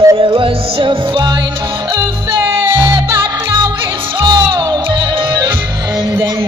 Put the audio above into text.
It was a fine affair, but now it's over. And then.